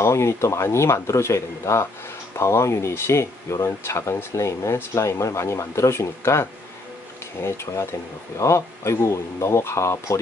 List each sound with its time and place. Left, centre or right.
0.0 s speech: left